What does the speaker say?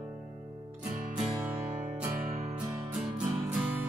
(no speech)